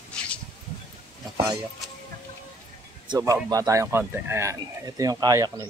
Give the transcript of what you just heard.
Yung kayak. So, bababa tayong konti. Ayan. Ito yung kayak nila.